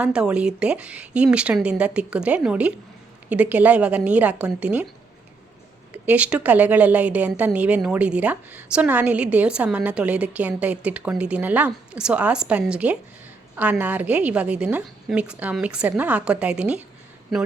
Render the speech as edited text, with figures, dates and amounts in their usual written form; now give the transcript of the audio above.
ಅಂತ ಹೊಳೆಯುತ್ತೆ ಈ ಮಿಶ್ರಣದಿಂದ ತಿಕ್ಕಿದ್ರೆ. ನೋಡಿ, ಇದಕ್ಕೆಲ್ಲ ಇವಾಗ ನೀರು ಹಾಕ್ಕೊತೀನಿ. ಎಷ್ಟು ಕಲೆಗಳೆಲ್ಲ ಇದೆ ಅಂತ ನೀವೇ ನೋಡಿದ್ದೀರಾ. ಸೊ ನಾನಿಲ್ಲಿ ದೇವ್ರ ಸಾಮಾನ ತೊಳೆಯೋದಕ್ಕೆ ಅಂತ ಎತ್ತಿಟ್ಕೊಂಡಿದ್ದೀನಲ್ಲ, ಸೊ ಆ ಸ್ಪಂಜ್ಗೆ, ಆ ನಾರಿಗೆ ಇವಾಗ ಇದನ್ನು ಮಿಕ್ಸರ್ನ ಹಾಕೋತಾ ಇದ್ದೀನಿ. ನೋಡಿ.